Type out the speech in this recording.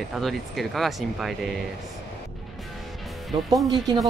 たどり着けるかが心配です。六本木行きのバ